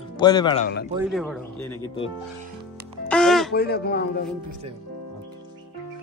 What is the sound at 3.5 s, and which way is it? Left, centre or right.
Speech, left.